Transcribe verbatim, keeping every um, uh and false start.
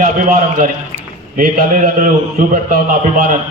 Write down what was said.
అభిమానం కానీ, మీ తల్లిదండ్రులు చూపెడతా ఉన్న అభిమానం.